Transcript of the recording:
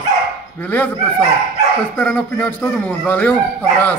Beleza, pessoal? Tô esperando a opinião de todo mundo. Valeu, abraço.